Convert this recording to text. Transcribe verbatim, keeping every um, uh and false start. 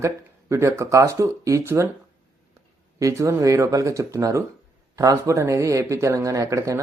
వీటి యొక్క cost each one each one వెయ్యి రూపాయలుగా చెప్తున్నారు. ట్రాన్స్పోర్ట్ అనేది ఏపీ, తెలంగాణ ఎక్కడికైనా.